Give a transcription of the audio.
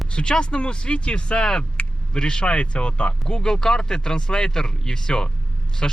В сучасному світі все рішається отак. Google карти, транслейтер і все. Все.